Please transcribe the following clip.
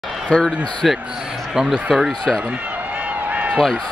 Third and 6 from the 37. Kleiss.